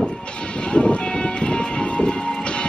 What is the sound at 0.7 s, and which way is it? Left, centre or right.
Train, left.